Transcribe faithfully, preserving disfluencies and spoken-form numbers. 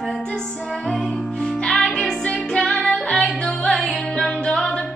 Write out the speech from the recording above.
Felt the same. I guess I kinda like the way you numbed all the.